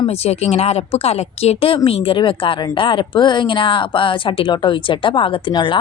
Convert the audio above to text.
അമ്മച്ചിയൊക്കെ ഇങ്ങനെ അരപ്പ് കലക്കിയിട്ട് മീൻകറി വെക്കാറുണ്ട്. അരപ്പ് ഇങ്ങനെ ചട്ടിയിലോട്ട് ഒഴിച്ചിട്ട് പാകത്തിനുള്ള.